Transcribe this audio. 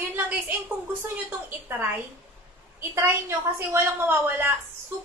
Yun lang guys. And kung gusto nyo tong itry nyo kasi walang mawawala.